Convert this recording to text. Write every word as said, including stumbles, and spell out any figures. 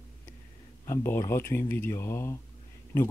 من بارها تو این ویدیوها اینو.